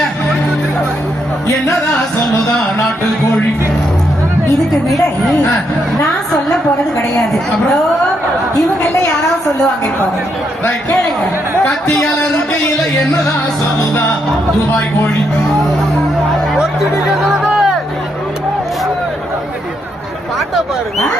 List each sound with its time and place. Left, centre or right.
1.5 s music: left
10.6 s a man's voice: left
11.7 s speech: centre
17.1 s music: centre